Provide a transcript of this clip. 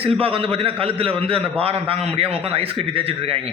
சில்பாக்கு வந்து பார்த்தீங்கன்னா கழுத்தில் வந்து அந்த பாரம் தாங்க முடியாமல் உட்காந்து ஐஸ் கட்டி தேய்ச்சிட்டு இருக்காங்க.